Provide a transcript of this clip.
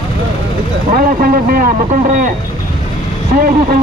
ಮಹಿಳಾ ಸಂಘಟನೆಯ ಮುಖಂಡರೇ, ಸಿಐಡಿ.